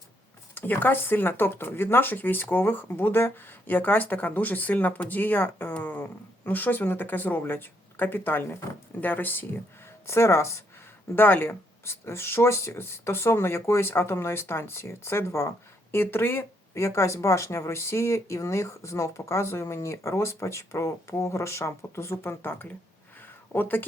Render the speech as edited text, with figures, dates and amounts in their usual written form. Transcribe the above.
Якась сильна, тобто від наших військових буде якась така дуже сильна подія, ну, щось вони таке зроблять капітальне для Росії. Це раз. Далі, щось стосовно якоїсь атомної станції. Це два. І три, якась башня в Росії, і в них знов показує мені розпач по грошам, по тузу пентаклі. От такі.